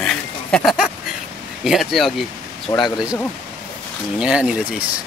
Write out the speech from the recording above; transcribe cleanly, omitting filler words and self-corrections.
यहाँ चाहिँ अघि छोडाएको रहेछ हो, यहाँनिर चाहिँ।